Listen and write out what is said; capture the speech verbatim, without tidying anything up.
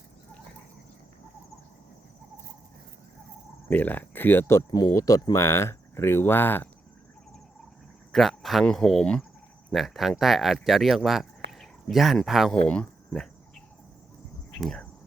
นี่แหละเครือตดหมูตดหมาหรือว่า กระพังโหมนะทางใต้อาจจะเรียกว่า ย่านพาโหมนะ เนี่ย